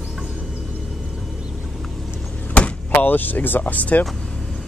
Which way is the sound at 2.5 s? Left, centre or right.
Left.